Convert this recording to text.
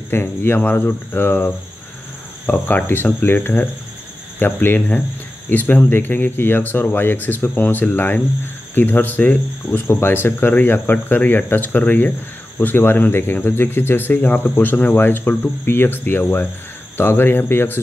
देखते हैं ये हमारा जो कार्टेशियन प्लेट है या प्लेन है, इस पे हम देखेंगे कि एक्स और वाई एक्सिस पे कौन सी लाइन किधर से उसको बाइसेक्ट कर रही है या कट कर रही है या टच कर रही है, उसके बारे में देखेंगे। तो देखिए जैसे यहाँ पे क्वेश्चन में y equal to P x दिया हुआ है, तो अगर यहाँ पे x।